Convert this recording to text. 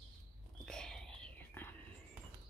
Okay.